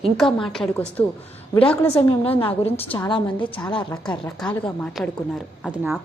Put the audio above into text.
ఇంకా మాట్లాడుకొస్తూ, విడాకుల సమయంలో నా గురించి చాలామంది చాలా రకరకాలుగా మాట్లాడుకున్నారు. అది నాకు